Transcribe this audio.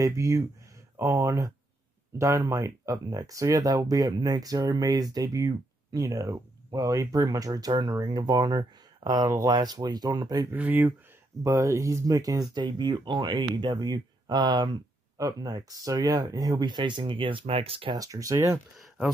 Debut on Dynamite up next. So yeah, that will be up next. He already made his debut, you know, well, he pretty much returned to Ring of Honor last week on the pay-per-view, but he's making his debut on AEW up next. So yeah, he'll be facing against Max Caster. So yeah, I'll